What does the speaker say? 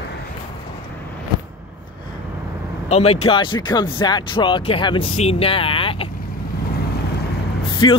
Oh my gosh, here comes that truck. I haven't seen that. Feels